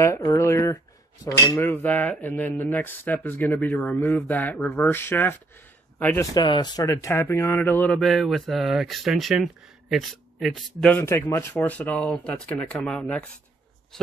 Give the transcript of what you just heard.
That earlier, so remove that, and then the next step is going to be to remove that reverse shaft. I just started tapping on it a little bit with an extension. It doesn't take much force at all. That's going to come out next.